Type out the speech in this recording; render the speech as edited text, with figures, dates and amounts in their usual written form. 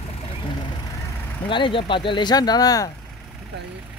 Mus nqa nej cov pam cov lev sab nrad na.